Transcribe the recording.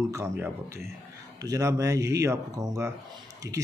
कामयाब होते हैं। तो जनाब मैं यही आपको कहूँगा कि।